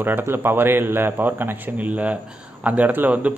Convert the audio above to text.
ஒரு இடத்துல பவரே இல்லை, பவர் கனெக்ஷன் இல்லை, அந்த இடத்துல வந்து.